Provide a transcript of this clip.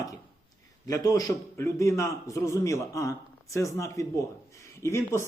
Для того, щоб людина зрозуміла, а це знак від Бога. І він